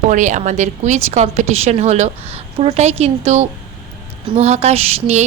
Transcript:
পরে আমাদের quiz competition হলো, পুরোটাই কিন্তু মহাকাশ নিয়ে।